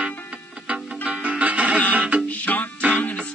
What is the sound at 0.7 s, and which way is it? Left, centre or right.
Music, right.